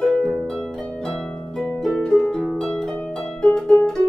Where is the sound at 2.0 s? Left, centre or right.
Centre.